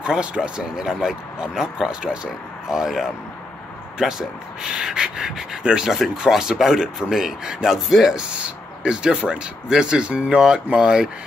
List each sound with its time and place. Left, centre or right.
0.0 s speech: centre
4.2 s speech: centre
5.6 s speech: right
5.9 s speech: centre
8.3 s speech: right